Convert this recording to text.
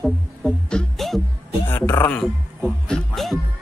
Drone. Wah, merek mana itu?